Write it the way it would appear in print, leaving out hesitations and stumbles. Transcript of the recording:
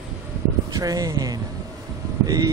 Train. Hey.